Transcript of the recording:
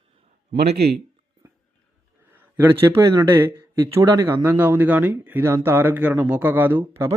మనకి ఇక్కడ చెప్పేది ఏంటంటే ఇది చూడడానికి అందంగా ఉంది కానీ ఇది అంత ఆరోగ్యకరమైన మొక్క కాదు.